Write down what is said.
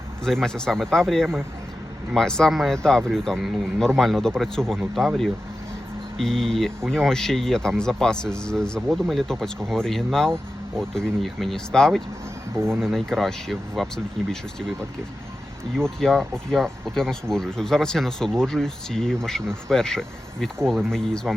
Займається саме Тавріями, саме Таврію, там, ну, нормально допрацьовану Таврію. І у нього ще є там запаси з заводу Мелітопольського, оригінал. От то він їх мені ставить, бо вони найкращі в абсолютній більшості випадків. І от я насолоджуюсь. От зараз я насолоджуюсь цією машиною вперше, відколи ми її з вами.